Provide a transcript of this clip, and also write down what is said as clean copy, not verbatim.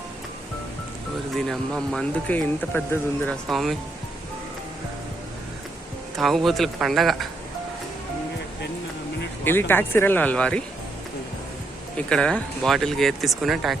దీని అమ్మ మందుకే ఇంత పెద్దది ఉందిరా స్వామి. తాగుబోతులకు పండగ. ಇಲ್ಲಿ ట్యాక్సీ ಇರಲ್ಲ ಅಲ್ವಾ ರೀ? ఇక్కడ బాటిల్కి ఏది తీసుకున్నా ట్యాక్సీ.